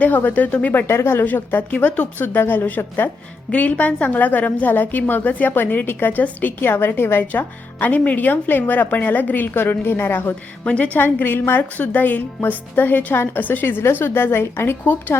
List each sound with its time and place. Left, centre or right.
0.0 s a woman's voice: left
1.2 s a woman's voice: left
2.1 s a woman's voice: left